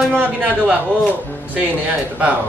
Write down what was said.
Yung mga ginagawa ko, sa'yo na yan, ito pa, oh.